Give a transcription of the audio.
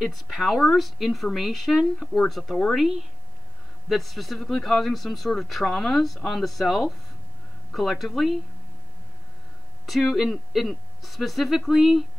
Its powers, information, or its authority that's specifically causing some sort of traumas on the self, collectively, to in specifically.